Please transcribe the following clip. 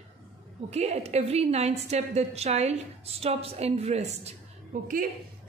Okay, at every 9th step the child stops and rests. Okay.